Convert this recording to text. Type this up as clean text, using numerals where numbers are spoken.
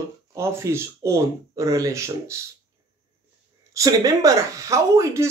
of his own relations. So remember how it is.